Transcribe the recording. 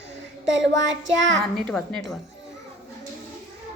तलवाच्या. हां, नीट वाच, नीट वाच.